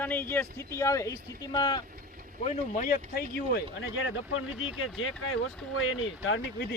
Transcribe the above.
જે સ્થિતિ આવે એ સ્થિતિમાં કોઈનું મયત થઈ ગયું હોય અને જ્યારે દફન વિધિ કે જે કાંઈ વસ્તુ હોય એની ધાર્મિક વિધિ.